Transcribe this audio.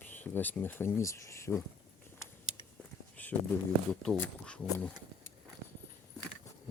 Весь механізм, все довів до толку, що воно.